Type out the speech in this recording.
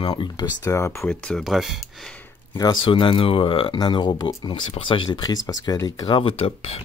En Hulkbuster, elle pouvait être, bref, grâce au nano robot. Donc c'est pour ça que je l'ai prise, parce qu'elle est grave au top.